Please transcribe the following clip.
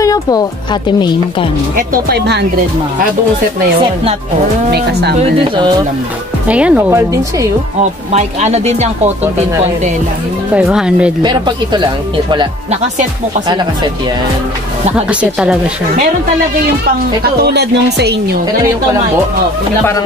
Ano po, Ate May, magkano? Ito, 500, ma'am. Ah, buong set na yun. Set na to. May kasama na siyang pwede na. kulambo. Ayan o. Kapal din siya eh, oh. Oh, Mike, ano din yung cotton din po ang tela. 500 lang. Pero pag ito lang, wala. Nakaset po kasi. Ah, nakaset yan. Nakaset talaga siya. Meron talaga yung pang Ito. katulad nung sa inyo. Ito yung kulambo. Mike. Oh, Yung parang